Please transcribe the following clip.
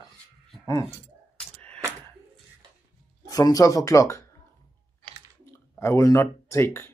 From 12 o'clock, I will not take.